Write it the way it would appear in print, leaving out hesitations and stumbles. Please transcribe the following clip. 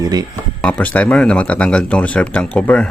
Mga first timer na magtatanggal nitong reserve tank cover.